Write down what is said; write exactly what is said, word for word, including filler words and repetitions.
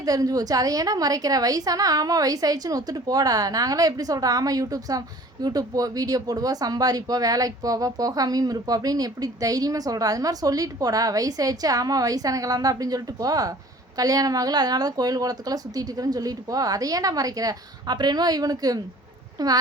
தெரிஞ்சு போச்சு. அதை ஏன்டா மறைக்கிற? வயசானா ஆமாம் வயசாயிடுச்சுன்னு ஒத்துட்டு போடா. நாங்களாம் எப்படி சொல்கிறோம், ஆமாம் யூடியூப் சம் யூடியூப் போ வீடியோ போடுவோம், சம்பாதிப்போம், வேலைக்கு போவோம், போகாமையும் இருப்போம் அப்படின்னு எப்படி தைரியமாக சொல்கிறோம். அது மாதிரி சொல்லிட்டு போடா. வயசாயிடுச்சு, ஆமாம் வயசானங்களாம் தான் அப்படின்னு சொல்லிட்டு போ. கல்யாணம் ஆகலை அதனால தான் கோயில் குளத்துக்கெல்லாம் சுற்றிட்டு இருக்கிறேன்னு சொல்லிட்டு போ. அதை ஏன்டா மறைக்கிற? அப்புறம் என்னமோ இவனுக்கு. இவன்.